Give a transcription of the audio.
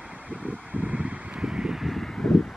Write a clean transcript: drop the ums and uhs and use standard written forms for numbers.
(no speech)